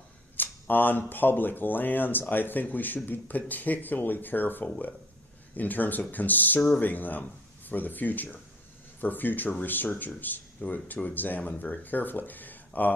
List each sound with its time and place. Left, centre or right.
0.4 s speech: left